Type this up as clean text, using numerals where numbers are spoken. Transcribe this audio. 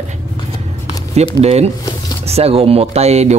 Tiếp đến sẽ gồm một tay điều.